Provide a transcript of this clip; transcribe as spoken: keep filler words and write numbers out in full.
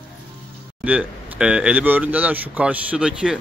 Şimdi e, Eliböğrü'ndeler, şu karşıdaki.